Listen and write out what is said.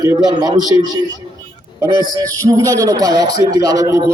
ডেবরার মানুষের মানে সুবিধা যেন পায়, অক্সিজেন থেকে আরম্ভ করে।